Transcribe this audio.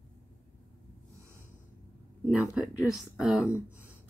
Now put just